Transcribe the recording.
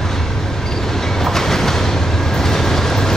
(no speech)